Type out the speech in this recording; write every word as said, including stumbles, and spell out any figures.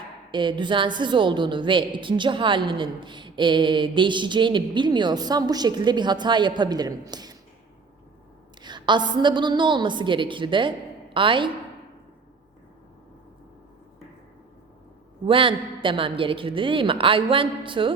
e, düzensiz olduğunu ve ikinci halinin e, değişeceğini bilmiyorsam bu şekilde bir hata yapabilirim. Aslında bunun ne olması gerekirdi? I went demem gerekirdi, değil mi? I went to.